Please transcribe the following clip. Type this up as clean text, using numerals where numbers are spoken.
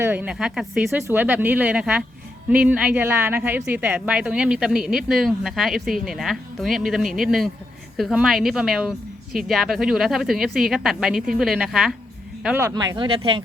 เลยนะคะ กัดสีสวยๆแบบนี้เลยนะคะ นินไอยาลานะคะ FC แต่ใบตรงนี้มีตำหนินิดนึงนะคะ FC เนี่ยนะตรงนี้มีตำหนินิดนึง คือเขาไหม้นี่ป้าแมวฉีดยาไปเขาอยู่แล้วถ้าไปถึง FC ก็ตัดใบนี้ทิ้งไปเลยนะคะ แล้วหลอดใหม่เขาก็จะแทง